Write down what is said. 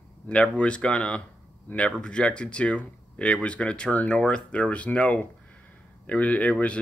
Never was gonna, never projected to. It was gonna turn north. There was no, it was.